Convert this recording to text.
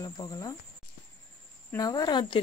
போகலாம். நவராத்திரி.